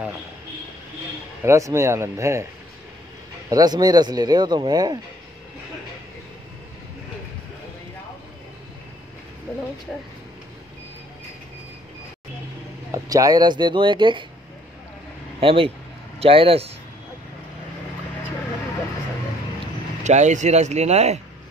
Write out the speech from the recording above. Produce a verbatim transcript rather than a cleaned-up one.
हाँ, रस में आनंद है, रस में ही रस ले रहे हो तुम, हैं? बनाओ चाय। अब चाय रस दे दूं एक एक, है भाई? चाय रस, चाय से रस लेना है।